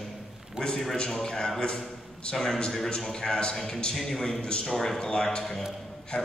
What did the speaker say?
With the original cast, with some members of the original cast, and continuing the story of Galactica, have